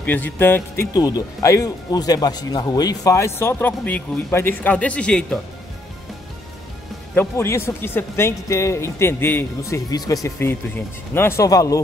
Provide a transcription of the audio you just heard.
Peso de tanque, tem tudo. Aí o Zé Baixinho na rua aí faz, só troca o bico e vai deixar o carro desse jeito, ó. Então por isso que você tem que entender no serviço que vai ser feito, gente. Não é só valor.